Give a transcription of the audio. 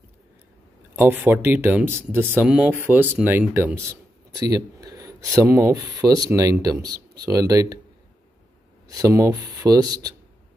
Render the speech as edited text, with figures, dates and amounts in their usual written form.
Of 40 terms, the sum of first 9 terms. See here, sum of first 9 terms. So I'll write sum of first